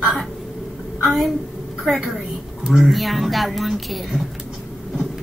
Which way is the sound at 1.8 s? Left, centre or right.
Centre.